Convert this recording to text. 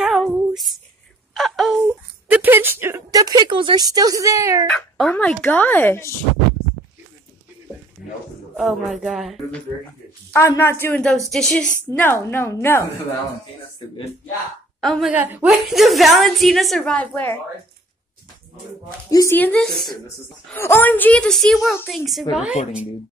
House. Uh-oh. The pickles are still there. Oh my gosh. Oh my god. I'm not doing those dishes. No, no, no. The Valentina stupid. Yeah. Oh my god. Where did the Valentina survive? Where? You seeing this? OMG, the SeaWorld thing survived. Recording, dude.